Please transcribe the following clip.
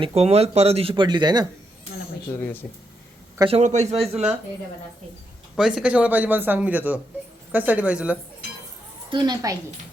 आणि कोमल परवा दिवशी पडली आहे ना? मला पैसे. तरी असे. कशामुळे पैसे पाहिजे तुला? ते डबा दाखवायचे. पैसे कशामुळे पाहिजे मला सांग, मी देतो. कशासाठी पाहिजे तुला? तू नाही पाहिजे.